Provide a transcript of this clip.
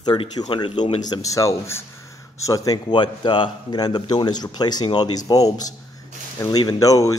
3200 lumens themselves. So I think what I'm gonna end up doing is replacing all these bulbs and leaving those.